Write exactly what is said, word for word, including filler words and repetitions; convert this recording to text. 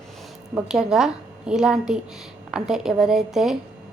ముఖ్యంగా ఇలాంటి అంటే ఎవరైతే.